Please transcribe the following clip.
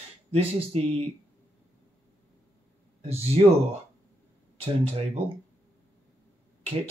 This is the Azure turntable kit.